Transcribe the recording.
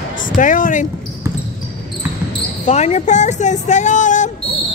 Stay on him. Find your person. Stay on him.